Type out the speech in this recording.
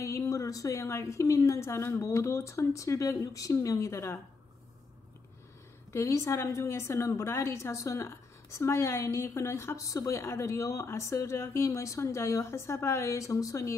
임무를 수행할 힘 있는 자는 모두 1760명이더라. 레위 사람 중에서는 므라리 자손 스마야이니 그는 합수부의 아들이요 아스라김의 손자요 하사바의 정손이.